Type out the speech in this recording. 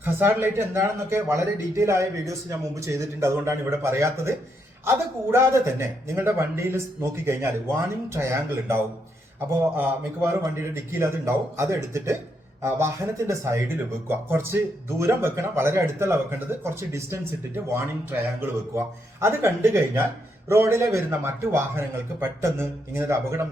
Hazard light എന്താണെന്നൊക്കെ വളരെ detail ആയ വീഡിയോസ് ഞാൻ മുമ്പ് ചെയ്തിട്ടുണ്ട്, അതുകൊണ്ടാണ് ഇവിടെ പറയാത്തത്. അത് കൂടാതെ തന്നെ നിങ്ങളുടെ വണ്ടിയിൽ നോക്കിക്കഴിഞ്ഞാൽ വാർണിംഗ് ട്രയാങ്കിൾ ഉണ്ടാവും. അപ്പോൾ മിക്കവാറും വണ്ടിയുടെ ഡിക്കിയിൽ അത് ഉണ്ടാവും. അതെടുത്തിട്ട് വാഹനത്തിന്റെ സൈഡിൽ വെക്കുക. കുറച്ച് ദൂരം വെക്കണം, വളരെ അടുത്തല്ല വെക്കേണ്ടത്, കുറച്ച് ഡിസ്റ്റൻസ് ഇട്ടിട്ട് വാർണിംഗ് ട്രയാങ്കിൾ വെക്കുക. അത് കണ്ടു കഴിഞ്ഞാൽ റോഡിലെ വരുന്ന മറ്റു വാഹനങ്ങൾക്ക് പെട്ടെന്ന് ഇങ്ങനെ ഒരു അപകടം